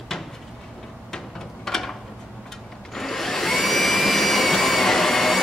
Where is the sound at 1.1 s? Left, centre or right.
Centre.